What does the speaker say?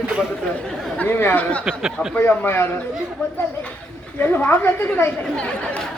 ಬಂದದ್ದು ನೀವು ಯಾರು? ಅಪ್ಪಯ್ಯ ಅಮ್ಮ ಯಾರು? ಬಂದಲ್ಲಿ ಎಲ್ಲಿ ಹೋಗ್ಬೇಕಂತ ಗೊತ್ತಾಯ್ತು.